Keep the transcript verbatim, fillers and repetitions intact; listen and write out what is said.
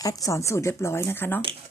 แอดสอนสูตรเรียบร้อยนะคะเนาะ